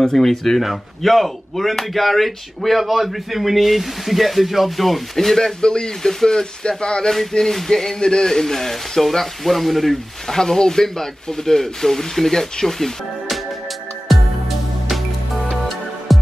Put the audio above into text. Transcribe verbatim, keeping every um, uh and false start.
Only thing we need to do now. Yo, we're in the garage. We have everything we need to get the job done. And you best believe the first step out of everything is getting the dirt in there. So that's what I'm gonna do. I have a whole bin bag full of dirt, so we're just gonna get chucking.